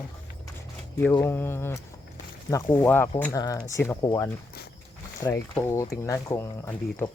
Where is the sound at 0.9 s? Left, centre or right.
Centre.